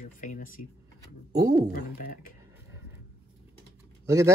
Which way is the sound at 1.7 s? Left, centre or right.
Left.